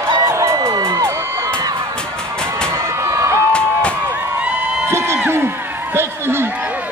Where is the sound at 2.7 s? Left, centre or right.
Right.